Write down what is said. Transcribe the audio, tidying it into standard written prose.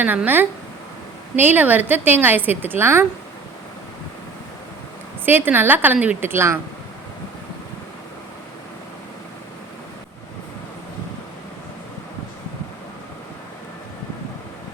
நம்ம நெய்யில் வறுத்த தேங்காயை சேர்த்துக்கலாம். சேர்த்து நல்லா கலந்து விட்டுக்கலாம்.